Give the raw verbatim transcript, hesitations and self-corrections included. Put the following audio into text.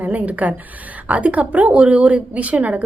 இருக்கார். அதுக்கப்புறம் ஒரு ஒரு விஷயம் நடக்குது.